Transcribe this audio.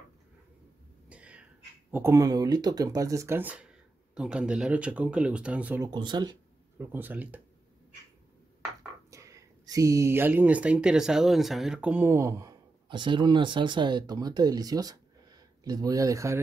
O como mi abuelito, que en paz descanse, don Candelario Chacón, que le gustaban solo con sal, solo con salita. Si alguien está interesado en saber cómo hacer una salsa de tomate deliciosa, les voy a dejar.